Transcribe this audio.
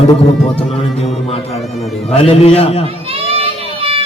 వాడుకోబోతున్నానని దేవుడు మాట్లాడుతున్నాడు. హల్లెలూయా.